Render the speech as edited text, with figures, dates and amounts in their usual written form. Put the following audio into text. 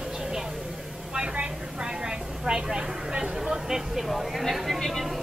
Chicken. White rice or fried rice? Fried rice. Vegetables? Vegetables. Extra chicken?